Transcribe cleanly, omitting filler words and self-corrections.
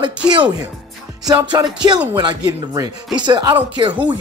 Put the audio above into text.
To kill him. He said, I'm trying to kill him when I get in the ring. He said, I don't care who